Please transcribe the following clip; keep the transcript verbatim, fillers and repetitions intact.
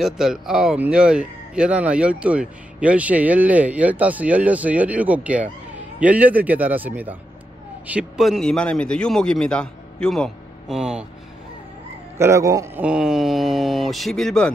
여덟, 아홉, 열, 열하나, 열둘, 열세, 열네, 열다섯, 열여섯, 열일곱 개, 열여덟 개 달았습니다. 십 번 이만 원입니다. 유목입니다. 유목. 어. 그리고 어, 십일 번.